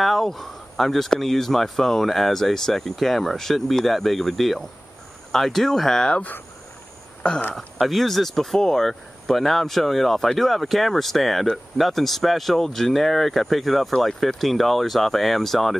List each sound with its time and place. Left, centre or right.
0.0 s speech: centre
7.2 s speech: left
7.8 s speech: centre